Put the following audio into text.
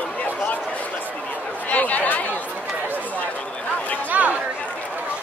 No.